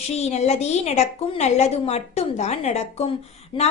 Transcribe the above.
நல்லதே நடக்கும், நல்லது மட்டும்தான் நடக்கும்.